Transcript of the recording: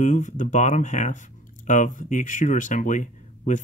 Move the bottom half of the extruder assembly with